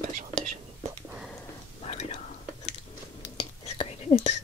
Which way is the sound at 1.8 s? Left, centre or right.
Left.